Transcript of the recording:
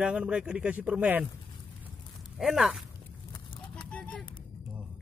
Jangan mereka dikasih permen. Enak.